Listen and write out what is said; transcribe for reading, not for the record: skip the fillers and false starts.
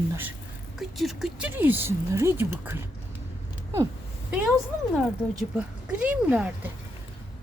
Gıcır gıcır yesinler, hadi bakalım. Hı, beyazlım nerede acaba? Grim nerede?